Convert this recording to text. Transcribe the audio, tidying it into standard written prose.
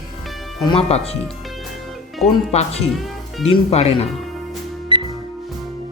হোমা পাখি। কোন পাখি ডিম পাড়ে না?